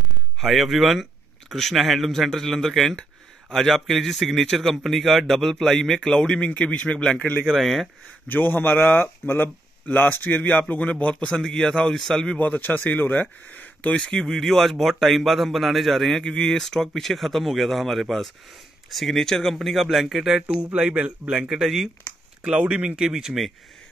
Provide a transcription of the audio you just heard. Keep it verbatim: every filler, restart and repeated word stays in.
Hi everyone, Krishna handloom centre Jalandhar Cantt. आज आपके लिए जी सिग्नेचर कंपनी का डबल प्लाई में क्लाउडी मिंक के बीच में एक ब्लैंकेट लेकर आए हैं, जो हमारा मतलब लास्ट ईयर भी आप लोगों ने बहुत पसंद किया था और इस साल भी बहुत अच्छा सेल हो रहा है। तो इसकी वीडियो आज बहुत टाइम बाद हम बनाने जा रहे हैं क्योंकि ये स्टॉक पीछे खत्म हो गया था हमारे पास। सिग्नेचर कंपनी का ब्लैंकेट है, to ply blanket है जी, क्लाउडी मिंक के बीच में।